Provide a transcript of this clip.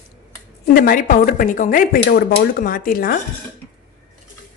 இந்த மாதிரி பவுடர் பண்ணிக்கோங்க. இப்போ இதை ஒரு பவுலுக்கு மாற்றிடலாம்.